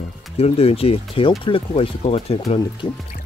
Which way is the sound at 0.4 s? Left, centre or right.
Left.